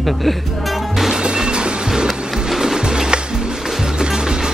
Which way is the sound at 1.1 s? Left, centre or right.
Right.